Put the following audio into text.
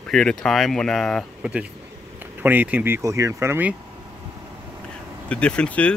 Period of time when with this 2018 vehicle here in front of me. The differences.